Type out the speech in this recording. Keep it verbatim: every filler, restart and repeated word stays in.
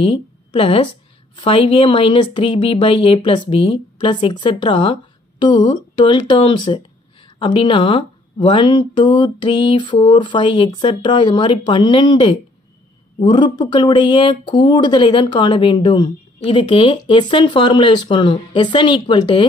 Plus five a minus three b by a plus b plus etcetera to twelve terms அப்படின்னா one two three four five etcetera இது மாதிரி பன்னெண்டு உறுப்புகளுடைய கூடுதலை தான் காண வேண்டும். இதுக்கு SN formula use பண்ணணும். SN equal to.